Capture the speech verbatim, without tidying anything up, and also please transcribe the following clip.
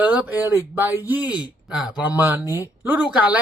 ฟเอริกไบยี่อ่าประมาณนี้ฤดูกาลแรก